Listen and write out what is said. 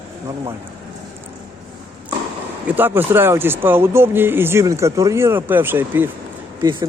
Нормально. Итак, устраивайтесь поудобнее. Изюминка турнира, перший півфінал.